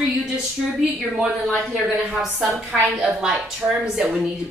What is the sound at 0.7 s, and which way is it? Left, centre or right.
Speech, centre.